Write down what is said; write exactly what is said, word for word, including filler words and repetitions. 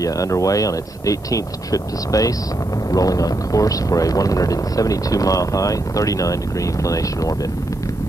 Underway on its eighteenth trip to space, rolling on course for a one hundred seventy-two mile high, thirty-nine degree inclination orbit.